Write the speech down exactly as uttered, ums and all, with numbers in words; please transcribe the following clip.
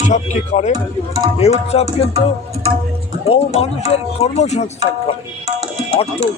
উৎসব কি করে? এই উৎসব কিন্তু বহু মানুষের কর্মসংস্থান করে, অর্থ।